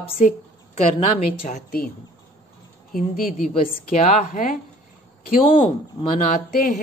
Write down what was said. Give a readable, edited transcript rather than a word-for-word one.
आपसे करना मैं चाहती हूँ। हिंदी दिवस क्या है, क्यों मनाते हैं?